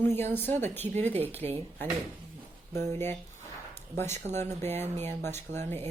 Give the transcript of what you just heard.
Bunun yanı sıra da kibiri de ekleyin. Hani böyle başkalarını beğenmeyen, başkalarını